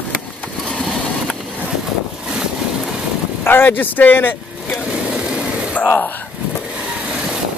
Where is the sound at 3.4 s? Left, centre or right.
Left.